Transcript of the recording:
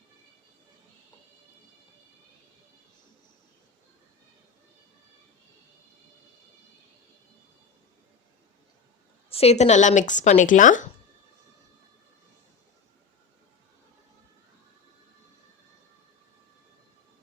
சேர்த்து நல்லா மிக்ஸ் பண்ணிக்கலாம்.